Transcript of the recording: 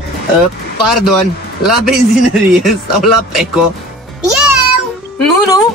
Pardon, la benzinărie sau la Peco? Eu! Nu, nu,